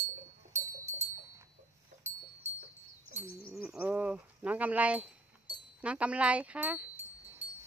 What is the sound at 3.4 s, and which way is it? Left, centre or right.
Bird, centre.